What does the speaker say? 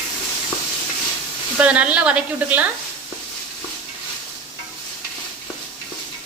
இப்போ அதை நல்லா வதக்கி விட்டுக்கலாம்.